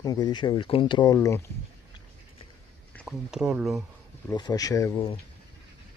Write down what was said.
Comunque dicevo, il controllo lo facevo.